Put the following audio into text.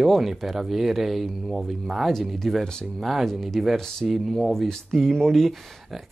Per avere nuove immagini, diverse immagini, diversi nuovi stimoli.